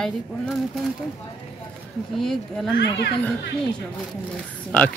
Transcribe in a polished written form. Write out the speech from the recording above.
Diary করলাম ওখান তো গিয়ে গেলাম মেডিকেল দেখিয়ে এইসব এখানে এসেছি।